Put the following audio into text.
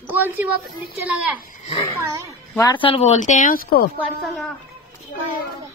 कौन सी वो नीचे लगा है? वार्सल बोलते हैं उसको। वार्सल।